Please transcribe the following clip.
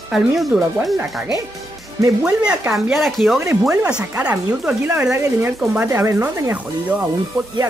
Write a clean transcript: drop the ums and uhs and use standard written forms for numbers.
Al Mewtwo, la cual la cagué. Me vuelve a cambiar a Kyogre, vuelve a sacar a Mewtwo. Aquí la verdad que tenía el combate, a ver, no lo tenía jodido, aún podía.